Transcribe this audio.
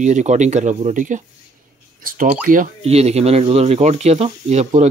ये रिकॉर्डिंग कर रहा पूरा, ठीक है। स्टॉप किया, ये देखिए मैंने उधर रिकॉर्ड किया था, इधर पूरा।